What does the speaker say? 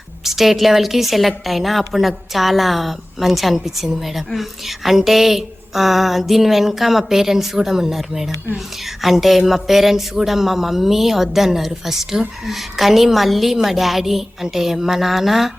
State లెవెల్కి select అయినా అప్పుడు నాకు చాలా మంచి అనిపించింది మేడం. అంటే దీని వెనుక మా పేరెంట్స్ కూడా ఉన్నారు మేడం. అంటే మా పేరెంట్స్ కూడా, మా మమ్మీ వద్దన్నారు ఫస్ట్, కానీ మళ్ళీ మా డాడీ అంటే మా నాన్న.